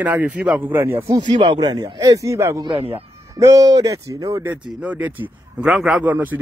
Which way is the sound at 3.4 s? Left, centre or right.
Right.